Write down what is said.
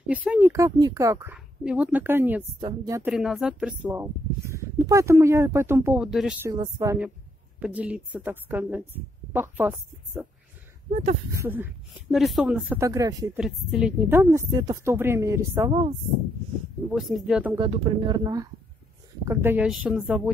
И все никак-никак. И вот наконец-то, дня 3 назад прислал. Ну, поэтому я по этому поводу решила с вами поделиться, так сказать, похвастаться. Ну, это нарисовано с фотографией 30-летней давности. Это в то время я рисовалась, в 89 году примерно, когда я еще на заводе.